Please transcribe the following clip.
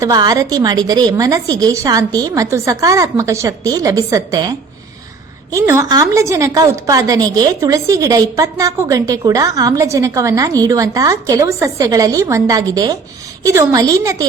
ಅಥವಾ ಆರತಿ ಮಾಡಿದರೆ ಮನಸ್ಸಿಗೆ ಶಾಂತಿ ಮತ್ತು ಸಕಾರಾತ್ಮಕ ಶಕ್ತಿ ಲಭಿಸುತ್ತೆ. ಇನ್ನು ಆಮ್ಲಜನಕ ಉತ್ಪಾದನೆಗೆ ತುಳಸಿ ಗಿಡ 24 ಗಂಟೆ ಕೂಡ ಆಮ್ಲಜನಕವನ್ನ ನೀಡುವಂತಹ ಕೆಲವು ಸಸ್ಯಗಳಲ್ಲಿ ಒಂದಾಗಿದೆ. ಇದು ಮಲಿನತೆ.